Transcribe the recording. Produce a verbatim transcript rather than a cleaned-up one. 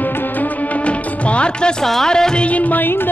பார்த்த சாரதியின் மைந்த.